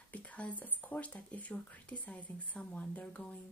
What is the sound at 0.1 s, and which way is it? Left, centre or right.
Speech, centre.